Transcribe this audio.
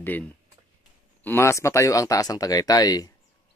Din. Mas matayo ang taas ng Tagaytay.